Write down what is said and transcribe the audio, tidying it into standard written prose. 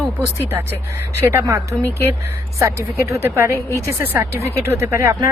উপস্থিত আছে। সেটা মাধ্যমিকের সার্টিফিকেট হতে পারে, এইচএসের সার্টিফিকেট হতে পারে। আপনারা।